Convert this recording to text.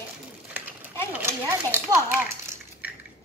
Cái ngựa gì đó đẹp quá à.